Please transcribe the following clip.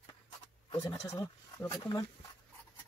옷에 맞춰서 이렇게 통만.